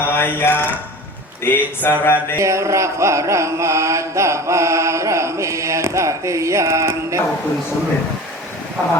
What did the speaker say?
ยะ ติสรเน ระปรมัตถบารมี Tatiyaṃ เจ้าคุณสมเด็จพระม